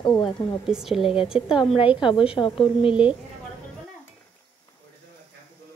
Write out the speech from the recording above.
ও এখন অফিস চলে গেছে, তো আমরাই খাবো সকল মিলে।